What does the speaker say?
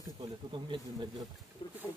Тут он медленно идет.